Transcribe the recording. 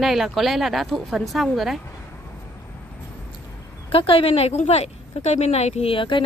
Này là có lẽ là đã thụ phấn xong rồi đấy. Các cây bên này cũng vậy. Các cây bên này thì cây